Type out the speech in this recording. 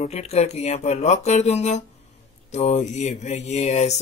Rotate करके यहाँ पर लॉक कर दूंगा। तो ये ऐसा।